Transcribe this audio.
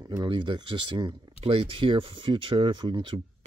I'm gonna leave the existing plate here for future if we need to